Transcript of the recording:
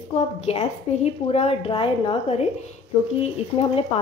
इसको आप गैस पे ही पूरा ड्राई ना करें, क्योंकि इसमें हमने